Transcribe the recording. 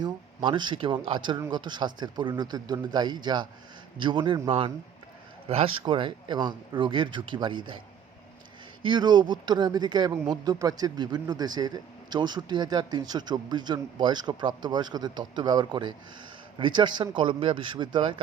মানসিক এবং আচরণগত স্বাস্থ্যের পরিণতির জন্য দায়ী, যা জীবনের মান হ্রাস করে এবং রোগের ঝুঁকি বাড়িয়ে দেয়। ইউরোপ, উত্তর আমেরিকা এবং মধ্যপ্রাচ্যের বিভিন্ন দেশের 64,324 জন বয়স্ক প্রাপ্তবয়স্কদের তথ্য ব্যবহার করে রিচার্ডসন কলম্বিয়া বিশ্ববিদ্যালয়।